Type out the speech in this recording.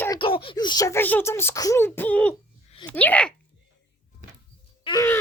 tego! Już się wyrzucam z klubu! Nie!